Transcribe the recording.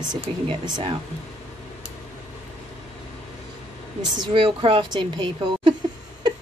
Let's see if we can get this out. This is real crafting, people.